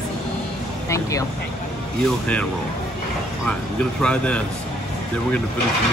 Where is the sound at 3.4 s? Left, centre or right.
Centre.